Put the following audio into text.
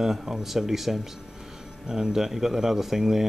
on the 70 Sems, and you've got that other thing there.